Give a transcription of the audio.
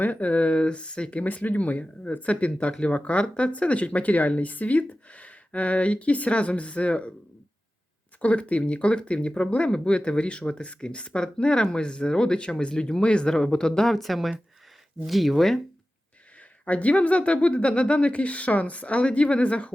З якимись людьми. Це пентаклєва карта, це, значить, матеріальний світ, якісь разом з в колективні проблеми будете вирішувати з кимсь, з партнерами, з родичами, з людьми, з роботодавцями. Діви. А дівам завтра буде наданий якийсь шанс, але діви не захочуть.